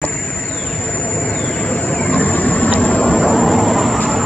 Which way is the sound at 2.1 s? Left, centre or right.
Left.